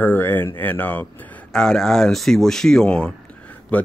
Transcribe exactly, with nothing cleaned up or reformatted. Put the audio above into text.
Her and, and uh, eye to eye and see what she on. But